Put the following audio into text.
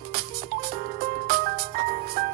(no speech)